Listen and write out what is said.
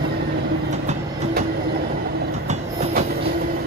(no speech)